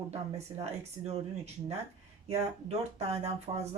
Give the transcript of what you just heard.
Buradan mesela eksi 4'ün içinden ya 4 taneden fazla.